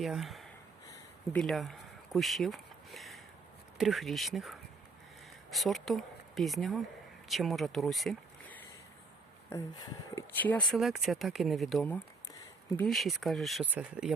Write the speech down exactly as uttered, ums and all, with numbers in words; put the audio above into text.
Я біля кущів трьохрічних сорту пізнього Чемура Турусі. Чия селекція, так і невідомо. Більшість каже, що це.